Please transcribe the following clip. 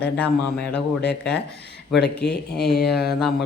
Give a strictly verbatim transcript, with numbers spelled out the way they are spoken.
എന്റെ അമ്മാമ്മയുടെ കൂടെയൊക്കെ ഇവിടേക്ക് നമ്മൾ.